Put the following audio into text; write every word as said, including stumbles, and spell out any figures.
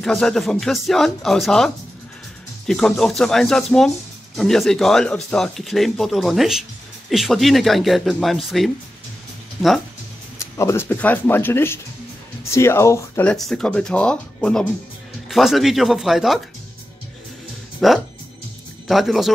Kassette vom Christian aus H. Die kommt auch zum Einsatz morgen. Und mir ist egal, ob es da geclaimt wird oder nicht. Ich verdiene kein Geld mit meinem Stream. Na? Aber das begreifen manche nicht. Siehe auch der letzte Kommentar unter dem Quasselvideo vom Freitag. Na? Da hat wieder so